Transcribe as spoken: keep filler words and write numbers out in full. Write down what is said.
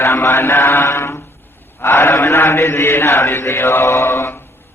ဓမ္မနံအာရမဏပစ္စယေနပစ္စယော။